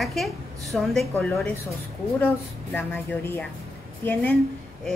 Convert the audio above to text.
Son de colores oscuros la mayoría. Tienen